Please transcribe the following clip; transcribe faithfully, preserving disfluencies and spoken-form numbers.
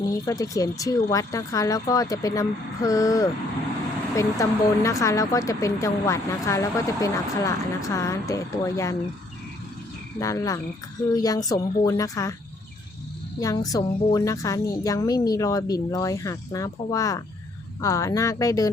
นี้ก็จะเขียนชื่อวัดนะคะ แล้วก็จะเป็นอำเภอ เป็นตำบลนะคะ แล้วก็จะเป็นจังหวัดนะคะ แล้วก็จะเป็นอักขระนะคะ แต่ตัวยัน ด้านหลังคือยังสมบูรณ์นะคะ ยังสมบูรณ์นะคะนี่ยังไม่มีรอยบิ่นรอยหักนะ เพราะว่า เอ่อนาคได้เดิน